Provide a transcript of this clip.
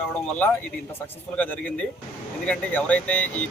అవడం వల్ల ఇది ఇంత సక్సెస్ఫుల్గా జరిగింది. ఎందుకంటే ఎవరైతే ఈ